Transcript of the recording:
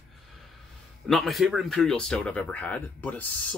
Not my favorite Imperial Stout I've ever had, but a